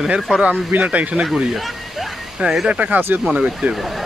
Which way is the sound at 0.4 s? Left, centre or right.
Right.